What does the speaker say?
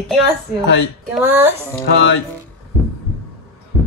いきますよ。はい。いきます。はい。